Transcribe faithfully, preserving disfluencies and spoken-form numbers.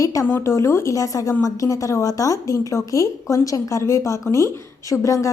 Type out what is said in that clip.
టమోటోలు ఇలా సగం మగ్గిన తర్వాత దీంట్లోకి కొంచెం కరివేపాకుని శుభ్రంగా.